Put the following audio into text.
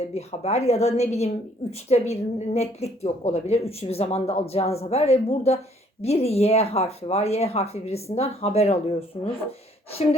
Bir haber ya da ne bileyim üçte bir netlik yok olabilir. Üçlü bir zamanda alacağınız haber ve burada bir Y harfi var. Y harfi birisinden haber alıyorsunuz. Şimdi.